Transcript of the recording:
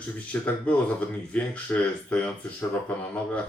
Rzeczywiście tak było, zawodnik większy, stojący szeroko na nogach.